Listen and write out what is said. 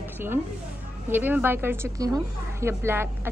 Green, ये भी मैं बाय कर चुकी हूँ। ये ब्लैक।